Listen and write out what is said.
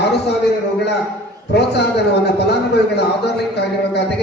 6,000 ರುಗಳ ಪ್ರೋತ್ಸಾಹಧನವನ್ನು ಫಲಾನುಭವಿಗಳ ಆಧಾರ್ ಲಿಂಕ್ ಆಗಿರುವ ಖಾತೆಗೆ.